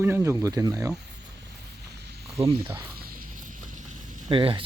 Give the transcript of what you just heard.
9년 정도 됐나요? 그겁니다. 예.